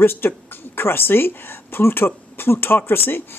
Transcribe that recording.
Aristocracy, plutocracy.